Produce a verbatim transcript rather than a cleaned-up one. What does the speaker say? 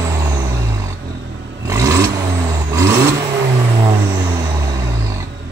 (no speech)